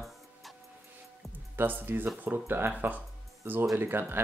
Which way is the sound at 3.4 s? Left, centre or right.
Right.